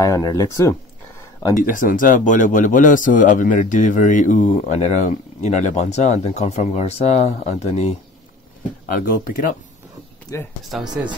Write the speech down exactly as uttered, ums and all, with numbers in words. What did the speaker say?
भनेर लेख्छु। अनि त्यस्तो हुन्छ, बोल्यो बोल्यो बोल्यो। सो अब मेरो डेलिभरी ऊ भनेर यिनीहरूले भन्छ, अन्त कन्फर्म गर्छ, अन्त नि I'll go pick it up. Yeah, that's how it is.